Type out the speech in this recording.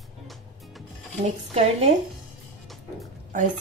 Mix कर लें और।